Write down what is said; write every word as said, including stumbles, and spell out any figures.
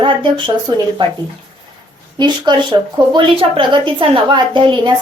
अध्यक्ष सुनील पाटील. निष्कर्ष: खोपोलीच्या प्रगतीचा नवा अध्याय लिहिण्यासाठी.